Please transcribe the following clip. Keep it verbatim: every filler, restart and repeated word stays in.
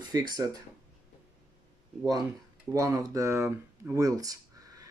Fix it one, one of the wheels.